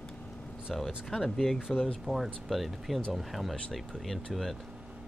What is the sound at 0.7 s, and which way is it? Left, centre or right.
Speech, centre.